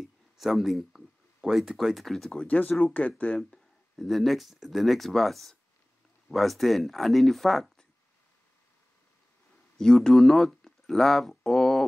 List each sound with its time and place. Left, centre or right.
0.0 s speech: centre
2.3 s speech: left
3.3 s speech: centre
9.8 s speech: centre